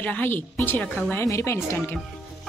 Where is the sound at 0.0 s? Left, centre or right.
Left.